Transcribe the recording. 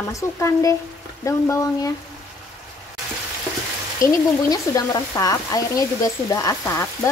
Masukkan deh daun bawangnya. Ini bumbunya sudah meresap, airnya juga sudah asap.